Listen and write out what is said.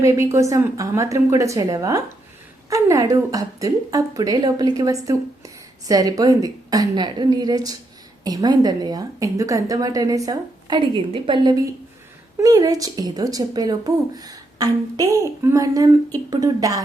Baby కోసం ఆ మాత్రం కూడా చేయలేవా అన్నాడు అబ్దుల్ అప్పుడే లోపలికి వస్తూ. సరిపోయింది అన్నాడు నీరజ్. ఏమైందన్నయ్య, ఎందుకు అంత మాట అనేసావు అడిగింది పల్లవి. నీరజ్ ఏదో చెప్పేలోపు, అంటే మనం ఇప్పుడు.